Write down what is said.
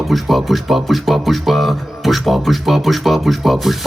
Pushpa Pushpa Pushpa Pushpa Pushpa Pushpa Pushpa Pushpa Pushpa.